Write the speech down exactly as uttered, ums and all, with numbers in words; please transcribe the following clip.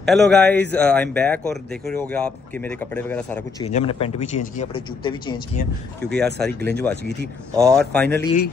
Hello guys, I am back. और देख रहे होगे आप कि मेरे कपड़े वगैरह सारा कुछ चेंज है। मैंने पैंट भी चेंज की है, अपने जूते भी चेंज किए हैं, क्योंकि यार सारी ग्लिंज बच गई थी। और फाइनली।